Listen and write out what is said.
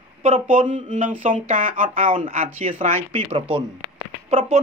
ប្រពន្ធនឹងសុំការអត់ឱនអធ្យាស្រ័យពីប្រពន្ធ។ ប្រពន្ធ។